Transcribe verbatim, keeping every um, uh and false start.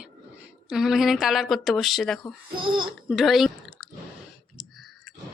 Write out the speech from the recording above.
এখন এখানে কালার করতে বসছে, দেখো ড্রয়িং।